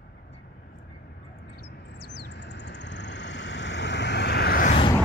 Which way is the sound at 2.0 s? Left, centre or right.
Right.